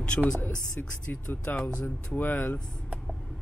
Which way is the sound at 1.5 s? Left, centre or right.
Left.